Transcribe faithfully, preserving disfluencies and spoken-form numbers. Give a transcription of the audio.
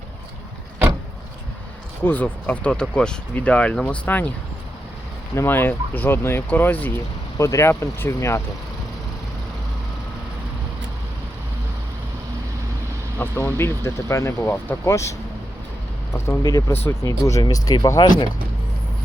Кузов авто також в ідеальному стані. Немає жодної корозії, подряпин чи вм'ятин. Автомобіль в Д Т П не бував. Також в автомобілі присутній дуже місткий багажник.